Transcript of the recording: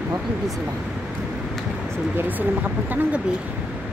Walking din sila. So, hindi rin sila makapunta ng gabi.